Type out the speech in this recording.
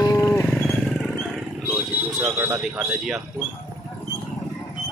लो जी दूसरा करड़ा दिखा दे जी आपको।